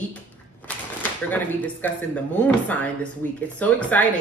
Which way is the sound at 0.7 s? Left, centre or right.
Centre.